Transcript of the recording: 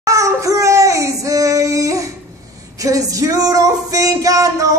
I'm crazy, 'cause you don't think I know.